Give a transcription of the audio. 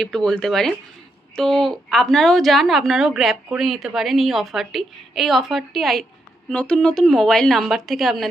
Gift বলতে পারেন। তো আপনারাও যান, আপনারাও গ্র্যাব করে নিতে পারেন এই অফারটি। এই অফারটি নতুন নতুন মোবাইল নাম্বার থেকে আপনাদের।